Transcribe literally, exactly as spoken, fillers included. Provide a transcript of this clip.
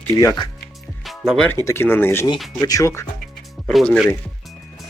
Як на верхній, так і на нижній бачок. Розміри.